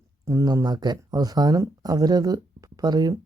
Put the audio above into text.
നന്നാക്കാൻ. അവസാനം അവരത് പറയും.